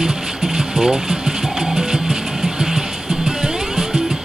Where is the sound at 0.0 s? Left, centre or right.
Right.